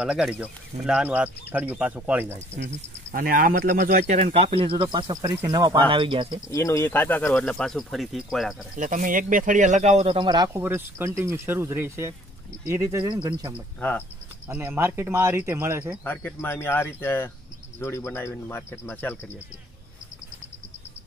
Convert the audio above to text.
લગાડી દો એટલે આનું આ થળિયું પાછું કોળી જાય છે. અને આ મતલબમાં જો અત્યારે એને કાપી લીધું તો પાછા ફરીથી નવા પાન આવી ગયા છે. એનું એ કાપ્યા કરો એટલે પાછું ફરીથી કોળ્યા કરે. એટલે તમે એક બે થળિયા લગાવો તો તમારે આખું વર્ષ કન્ટિન્યુ શરૂ જ રહેશે એ રીતે છે ને ઘનશ્યામભાઈ? હા. અને માર્કેટમાં આ રીતે મળે છે? માર્કેટમાં અમે આ રીતે જોડી બનાવીને માર્કેટમાં સેલ કરીએ છીએ.